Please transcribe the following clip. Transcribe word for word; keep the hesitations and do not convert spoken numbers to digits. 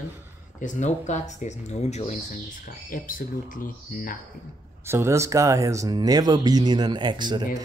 There's no cuts, there's no joints on this car. Absolutely nothing. So this car has never been in an accident. Never.